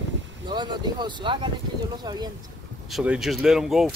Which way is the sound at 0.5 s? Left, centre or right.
Centre.